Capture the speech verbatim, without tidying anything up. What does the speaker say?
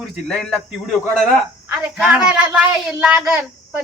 Line लागती video काढायला. अरे काढायला लाय लागन पण.